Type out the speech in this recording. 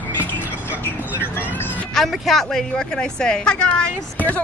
Making a fucking litter box. I'm a cat lady, what can I say? Hi guys, here's what